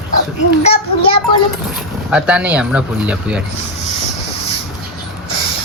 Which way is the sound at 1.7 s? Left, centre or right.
Centre.